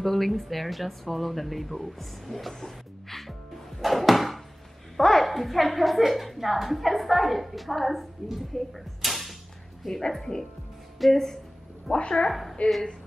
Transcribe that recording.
Labelings there, just follow the labels. Yes. But you can't press it now. You can't start it because you need to pay first. Okay, let's pay. This washer is